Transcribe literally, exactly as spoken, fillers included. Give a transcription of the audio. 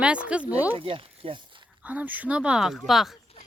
Mez kız bu. Bekle, gel gel. Anam şuna bak Gel, gel. Bak.